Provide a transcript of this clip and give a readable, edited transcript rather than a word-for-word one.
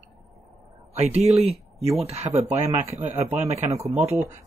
Ideally, you want to have a biomechanical model.